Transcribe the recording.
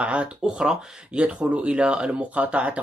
أخرى يدخل إلى المقاطعة.